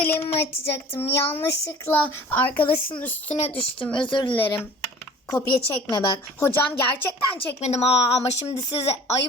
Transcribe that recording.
Kalemimi açacaktım. Yanlışlıkla arkadaşın üstüne düştüm. Özür dilerim. Kopya çekme bak. Hocam gerçekten çekmedim. Aa, ama şimdi size ayıp.